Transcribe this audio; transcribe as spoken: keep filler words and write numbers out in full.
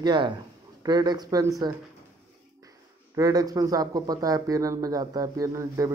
क्या है? Trade expense है। ट्रेड एक्सपेंस आपको पता है P N L में जाता है, P N L debit.